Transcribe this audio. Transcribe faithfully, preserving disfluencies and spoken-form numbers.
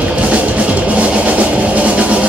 (no speech)